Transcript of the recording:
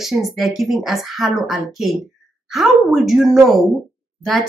They're giving us haloalkane. How would you know that